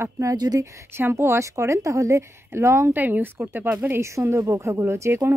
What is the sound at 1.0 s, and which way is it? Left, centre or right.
A woman's voice, right.